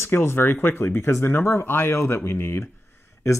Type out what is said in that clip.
Scales very quickly because the number of I/O that we need is